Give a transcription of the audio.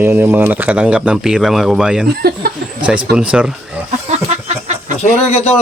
Yun yung mga nakatanggap ng pira, mga kababayan, sa sponsor. Sorry kita.